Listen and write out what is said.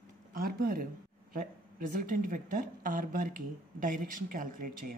Are bar resultant vector are బార్కి direction calculate చేయాలి.